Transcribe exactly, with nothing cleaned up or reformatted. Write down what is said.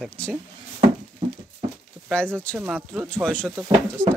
থাকছে। তো প্রাইস হচ্ছে মাত্র ছয়শত পঞ্চাশ টাকা।